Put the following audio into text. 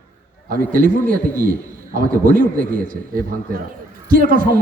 আমি ক্যালিফোর্নিয়াতে গিয়ে আমাকে বলিউড দেখিয়েছে এই ভান্তেরা। কীরকম।